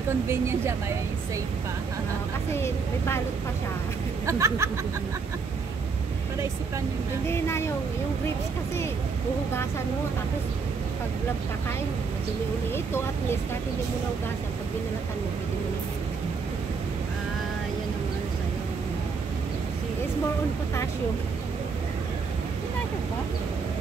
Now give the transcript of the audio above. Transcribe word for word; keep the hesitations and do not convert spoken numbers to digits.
Convenient siya, may safe pa. Ah, kasi may balot pa siya. Para isipan nyo na. Hindi na yung, yung grapes kasi huhugasan mo tapos pag lab kakain, madumi uli ito. At least kahit hindi mo nahugasan, pag binalatan mo, pwede mo na kainin. Ah, yan naman sa'yo. It's more on potassium. Potassium ba?